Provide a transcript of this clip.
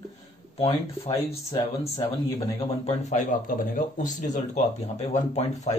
0.577 ये बनेगा, 1.5 आपका बनेगा। उस रिजल्ट को आप यहाँ पे 1.5।